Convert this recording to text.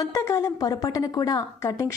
కొంతకాలం పొరపాటున కూడా కటింగ్.